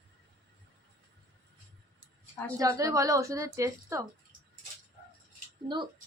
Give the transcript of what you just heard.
যতই বলো ওষুধের টেস্ট তো, কিন্তু।